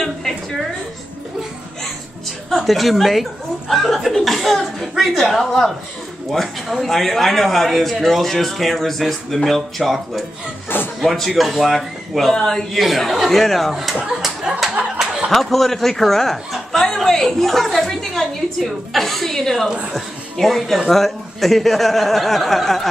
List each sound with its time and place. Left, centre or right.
2.5 s a man's voice: centre
15.3 s a woman's voice: centre